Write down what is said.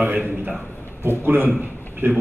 나가야 됩니다. 복구는 피해.